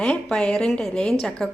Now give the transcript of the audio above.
പയറിന്റെ ഇലയും ചക്ക.